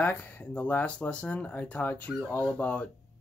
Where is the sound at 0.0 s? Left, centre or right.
Left.